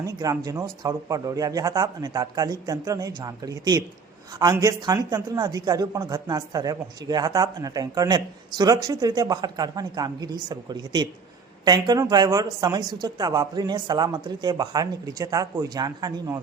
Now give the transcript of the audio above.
ગ્રામજનો સ્થળ ઉપર દોડી આવ્યા હતા અને તાત્કાલિક તંત્રને જાણ કરી હતી. આ અંગે સ્થાનિક તંત્રના અધિકારીઓ પણ ઘટના સ્થળે પહોંચી ગયા હતા અને ટેન્કરને સુરક્ષિત રીતે બહાર કાઢવાની કામગીરી શરૂ કરી હતી. ટેન્કરનો ડ્રાઈવર સમય સૂચકતા વાપરીને સલામત રીતે બહાર નીકળી જતા કોઈ જાનહાનિ નોંધ.